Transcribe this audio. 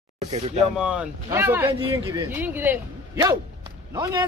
Yeah, man. Kansooke ngiyingire. Yingire. Yo! Noonyeza.